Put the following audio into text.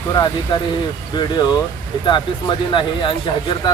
अधिकारी BDO इथं ऑफिसमध्ये नाही आणि जहागीरदार.